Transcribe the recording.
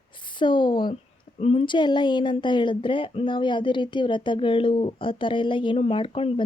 So ಮುಂಚೆ ಎಲ್ಲ ಏನಂತ ಹೇಳಿದ್ರೆ, ನಾವು ಯಾವುದೇ ರೀತಿ ವ್ರತಗಳು ಆ ಥರ ಎಲ್ಲ ಏನೂ ಮಾಡ್ಕೊಂಡು.